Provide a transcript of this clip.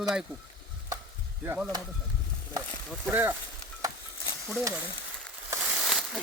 ऐकू. या. बोला मोठं साहेब. पुढे या. पुढे या बाबा.